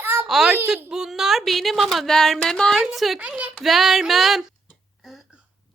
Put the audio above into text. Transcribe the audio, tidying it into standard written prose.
Artık bunlar benim ama vermem artık. Vermem.